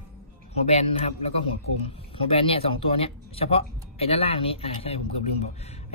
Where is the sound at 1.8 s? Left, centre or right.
Centre.